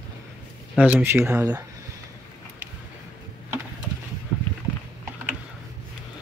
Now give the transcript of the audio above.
لازم نشيل هذا.